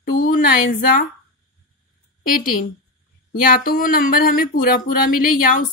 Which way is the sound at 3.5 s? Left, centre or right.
Left.